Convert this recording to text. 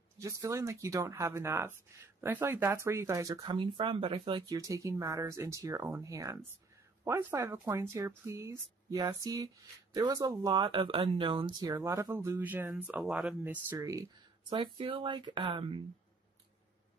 Just feeling like you don't have enough. And I feel like that's where you guys are coming from, but I feel like you're taking matters into your own hands. Why is Five of Coins here, please? Yeah, see, there was a lot of unknowns here, a lot of illusions, a lot of mystery. So I feel like